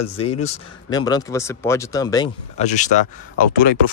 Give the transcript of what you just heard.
Traseiros. Lembrando que você pode também ajustar a altura e profundidade.